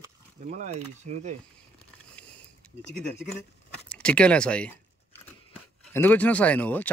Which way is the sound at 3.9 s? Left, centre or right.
Centre.